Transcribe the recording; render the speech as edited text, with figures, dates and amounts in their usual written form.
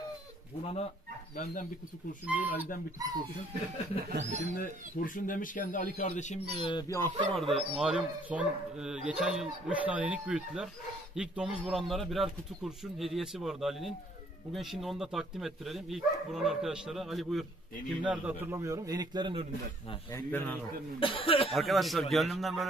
Burana benden bir kutu kurşun değil, Ali'den bir kutu kurşun. Şimdi kurşun demişken de Ali kardeşim bir hafta vardı. Malum son geçen yıl 3 tane enik büyüttüler. İlk domuz vuranlara birer kutu kurşun hediyesi vardı Ali'nin. Bugün şimdi onu da takdim ettirelim. İlk vuran arkadaşlara Ali buyur. Kimler de hatırlamıyorum. Eniklerin önünde. Ha, eniklerin önünde. Arkadaşlar gönlümden böyle.